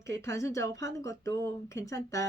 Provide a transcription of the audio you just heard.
이렇게 단순 작업하는 것도 괜찮다.